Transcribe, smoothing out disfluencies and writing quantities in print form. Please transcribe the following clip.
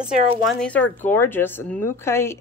01, these are gorgeous Mookaite